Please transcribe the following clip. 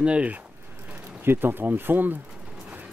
Neige qui est en train de fondre.